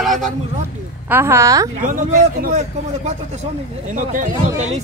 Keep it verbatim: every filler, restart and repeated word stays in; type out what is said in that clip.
Muy rápido. Ajá. Yo no que como de, como de cuatro tesones. En lo que, en lo que.